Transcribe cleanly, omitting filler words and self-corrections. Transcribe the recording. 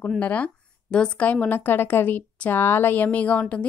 అనుకుంటున్నారా? దోసకాయ మునక్కాడ కర్రీ చాలా యమ్మీగా ఉంటుంది.